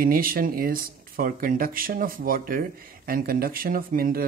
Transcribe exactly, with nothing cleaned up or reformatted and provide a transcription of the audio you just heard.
Venation is for conduction of water and conduction of mineral.